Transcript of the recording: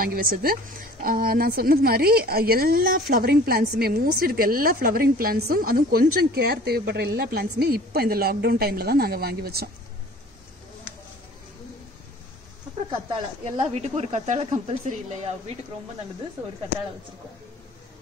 வாங்கி வச்சது. நான் சொன்னது மாதிரி எல்லா ஃப்ளவரிங் பிளான்ஸுமே, மோஸ்ட்லி இருக்க எல்லா ஃப்ளவரிங் பிளான்ஸும், அதுவும் கொஞ்சம் கேர் தேவைப்படுற எல்லா பிளான்ஸுமே இப்போ இந்த லாக்டவுன் டைம்ல தான் நாங்கள் வாங்கி வச்சோம். அப்புறம் கத்தாழை, எல்லா வீட்டுக்கும் ஒரு கத்தாழை கம்பல்சரி இல்லையா? வீட்டுக்கு ரொம்ப நல்லது. ஸோ ஒரு கத்தாழை வச்சிருக்கோம்.